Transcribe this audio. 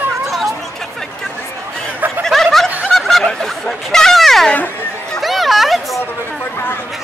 Karen! Dad!